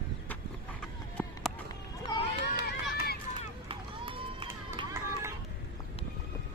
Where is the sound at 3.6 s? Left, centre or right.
Right.